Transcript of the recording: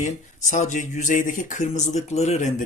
Sadece yüzeydeki kırmızılıkları.